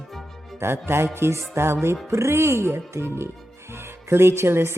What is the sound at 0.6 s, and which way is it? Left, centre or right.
A woman's voice, right.